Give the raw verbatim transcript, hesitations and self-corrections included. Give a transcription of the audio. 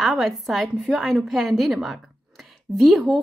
Arbeitszeiten für ein Au-pair in Dänemark. Wie hoch